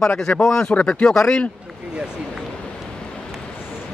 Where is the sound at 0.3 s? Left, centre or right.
Left.